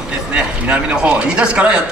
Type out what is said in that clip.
ですね、南の方、飯田市からやっ